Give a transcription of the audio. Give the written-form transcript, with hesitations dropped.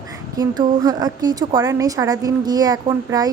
কিন্তু কিছু করার নেই, সারাদিন গিয়ে এখন প্রায়।